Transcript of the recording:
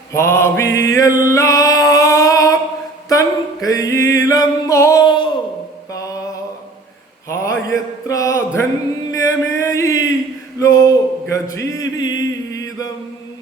ഭാവിയെല്ലാം തൻ കയ്യിലെന്നോർത്താ ഹായെത്ര ധന്യമേ ഈ ലോകജീവിതം.